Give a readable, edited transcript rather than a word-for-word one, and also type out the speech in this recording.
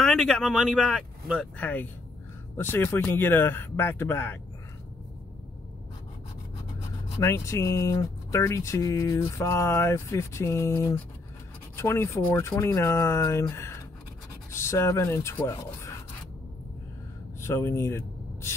Kind of got my money back, but hey, let's see if we can get a back-to-back. 19, 32, 5, 15, 24, 29, 7, and 12. So we need a